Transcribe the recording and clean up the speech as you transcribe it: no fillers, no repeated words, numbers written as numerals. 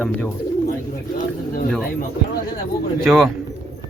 આમ જુઓ, જુઓ, જુઓ.